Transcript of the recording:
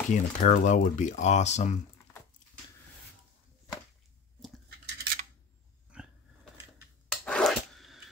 In a parallel would be awesome.